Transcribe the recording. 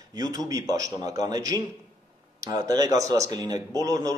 YouTube-ի պաշտոնական էջին, տեղեկացված կլինեք բոլոր։